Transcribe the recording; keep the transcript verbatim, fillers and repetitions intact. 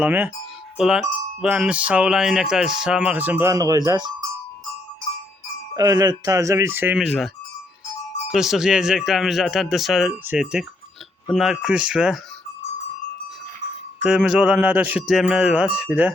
Ulan buranın savulan inekleri sağmak için buranı koyacağız. Öyle tarzda bir şeyimiz var. Kışlık yiyeceklerimizi zaten dışarı şey ettik. Bunlar küspe. Kırmızı olanlarda süt yemleri var bir de.